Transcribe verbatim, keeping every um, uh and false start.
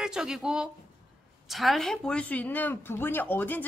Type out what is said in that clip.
효율적이고 잘 해 보일 수 있는 부분이 어딘지.